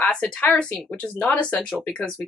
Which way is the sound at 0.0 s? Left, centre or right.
Centre.